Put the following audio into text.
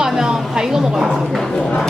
가면 다 이거 먹어요.